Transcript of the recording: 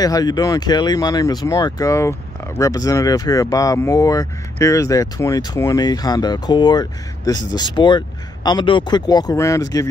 Hey, how you doing, Kelly? My name is Marco, representative here at Bob Moore. Here is that 2020 Honda Accord. This is the Sport. I'm gonna do a quick walk around, just give you